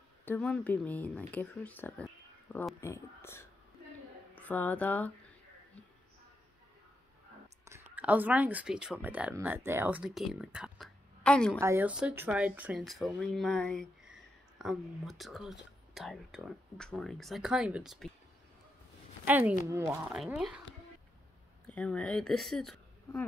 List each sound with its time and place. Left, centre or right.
0.2 s speech: centre
2.8 s a sound: centre
7.6 s speech: centre
11.6 s speech: centre
19.2 s speech: centre
21.6 s speech: centre